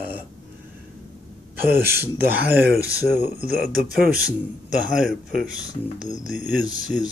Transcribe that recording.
person, the higher self, the person, the higher person, his.